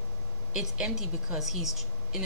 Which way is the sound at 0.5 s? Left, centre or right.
Centre.